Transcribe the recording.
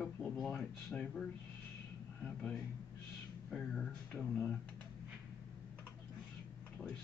Couple of lightsabers. I have a spare, don't I? Let's place.